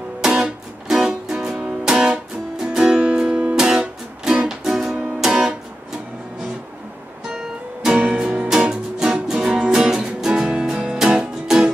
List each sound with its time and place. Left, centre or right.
0.4 s music: centre
5.2 s guitar: centre
7.3 s music: centre